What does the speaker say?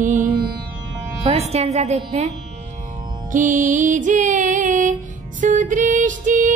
First stanza देखते हैं। कीजे सुदृष्टि।